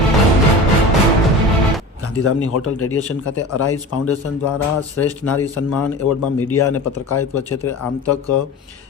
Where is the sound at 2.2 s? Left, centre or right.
Left.